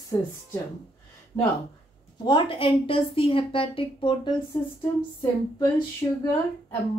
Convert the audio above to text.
System. Now, what enters the hepatic portal system? Simple sugar,